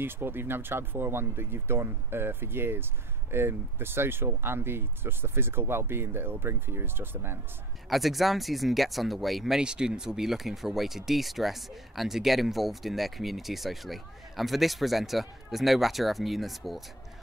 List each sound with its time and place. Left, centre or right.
0.0 s speech: right
7.9 s speech: centre
9.6 s speech: centre